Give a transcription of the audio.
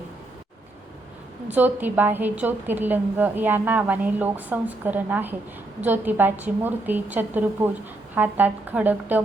जोतिबा हे ज्योतिर्लिंग या नावाने लोकसंस्करण आहे. जोतिबाची मूर्ती चतुर्भुज, हातात खड्ग.